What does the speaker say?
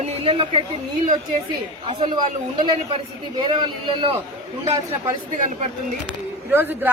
కొన్ని ఇళ్లలోకి అయితే నీళ్లు వచ్చేసి అసలు వాళ్ళు ఉండలేని పరిస్థితి, వేరే వాళ్ళ ఇళ్లలో ఉండాల్సిన పరిస్థితి కనపడుతుంది. ఈరోజు.